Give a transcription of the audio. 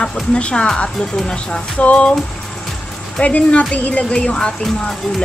Lapot na siya at luto na siya. So, pwede na natin ilagay yung ating mga gulay.